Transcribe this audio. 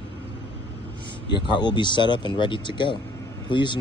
Your cart will be set up and ready to go. Please.